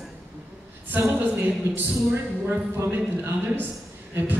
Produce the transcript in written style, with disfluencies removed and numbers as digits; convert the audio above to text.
Some of us may have matured more from it than others and